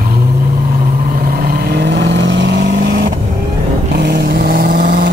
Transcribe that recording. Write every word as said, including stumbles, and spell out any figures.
(no speech)